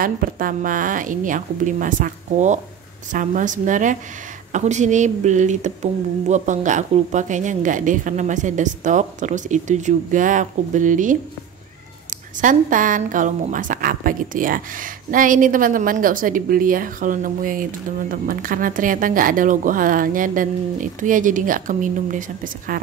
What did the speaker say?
Pertama ini aku beli Masako, sama sebenarnya aku di sini beli tepung bumbu apa enggak aku lupa, kayaknya enggak deh karena masih ada stok. Terus itu juga aku beli santan kalau mau masak apa gitu ya. Nah ini teman-teman nggak usah dibeli ya kalau nemu yang itu teman-teman, karena ternyata nggak ada logo halalnya dan itu ya jadi nggak keminum deh sampai sekarang.